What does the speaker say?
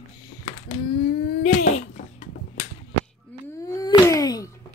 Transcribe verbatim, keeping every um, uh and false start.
Nay. Nay.